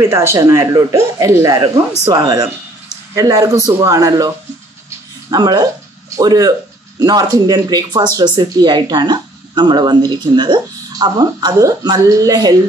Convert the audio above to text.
ആശാ നായരിലോട്ട് എല്ലാവർക്കും സ്വാഗതം. എല്ലാവർക്കും സുഖമാണല്ലോ? നമ്മൾ ഒരു north Indian breakfast recipe ആയിട്ടാണ് നമ്മൾ വന്നിരിക്കുന്നത്. അപ്പം അത് നല്ല ഹെൽത്തി.